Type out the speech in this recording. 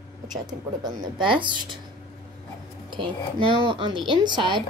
which I think would have been the best. Okay, now on the inside,